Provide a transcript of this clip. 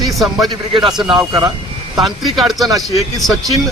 Sambhaji brigade असं नाव करा. तांत्रिक अडचण अशी आहे की सचिन.